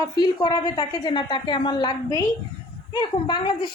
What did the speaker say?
Feel করাবে তাকে যে না, তাকে আমার লাগবেই। এরকম বাংলাদেশ।